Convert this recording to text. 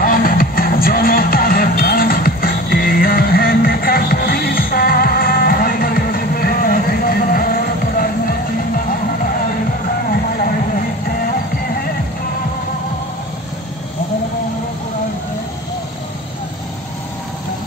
(no speech)